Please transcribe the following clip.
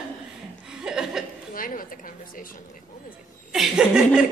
Well, I know what the conversation on the way home is going to be.